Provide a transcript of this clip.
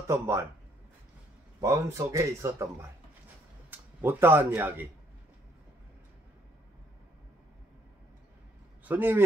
있었던 말, 마음속에 있었던 말, 못다한 이야기. 손님이.